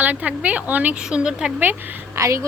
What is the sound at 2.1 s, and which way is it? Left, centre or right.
Speech, right.